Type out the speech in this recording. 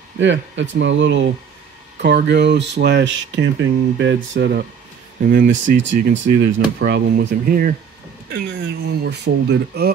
Yeah, that's my little cargo slash camping bed setup. And then the seats, you can see there's no problem with them here. And then when we're folded up,